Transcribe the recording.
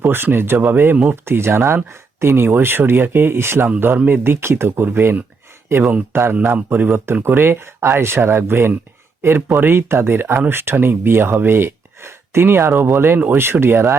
প্রশ্নের জবাবে মুফতি জানান, তিনি ঐশ্বরিয়াকে ইসলাম ধর্মে দীক্ষিত করবেন এবং তার নাম পরিবর্তন করে আয়েশা রাখবেন। এরপরেই তাদের আনুষ্ঠানিক বিয়ে হবে। তিনি আরও বলেন, ঐশ্বরিয়া রায়।